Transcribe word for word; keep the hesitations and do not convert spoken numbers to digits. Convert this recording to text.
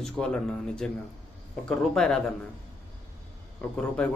తెచ్చుకోవాలన్నా నిజంగా ఒక్క రూపాయి రాదన్న, ఒక్క రూపాయి.